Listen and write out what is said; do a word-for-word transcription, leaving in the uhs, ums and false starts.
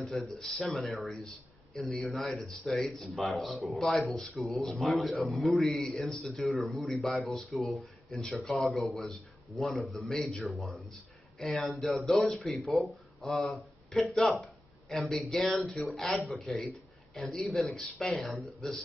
Seminaries in the United States. And Bible Uh, schools. Bible schools. Well, Bible Moody, uh, school. Moody Institute or Moody Bible School in Chicago was one of the major ones. And uh, those people uh, picked up and began to advocate and even expand this.